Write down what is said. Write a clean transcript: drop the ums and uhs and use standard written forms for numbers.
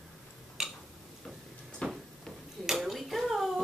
Here we go.